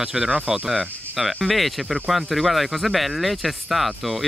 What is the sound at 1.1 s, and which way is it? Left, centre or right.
Speech, centre.